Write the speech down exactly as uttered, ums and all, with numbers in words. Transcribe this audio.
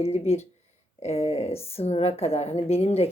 Belli bir e, sınıra kadar hani benim de.